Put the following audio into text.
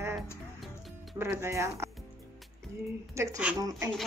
Bradleya. I tak to wygląda. Ej,